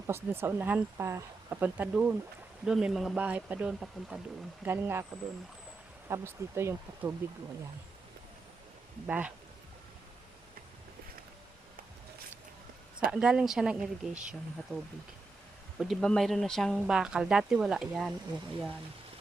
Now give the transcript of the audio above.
Tapos dun sa unahan pa, papunta doon. Doon may mga bahay pa doon, papunta doon. Galing nga ako doon. Tapos dito yung patubig, o yan. Ba? Galing siya ng irrigation, patubig. O di ba mayroon na siyang bakal? Dati wala yan. O ayan.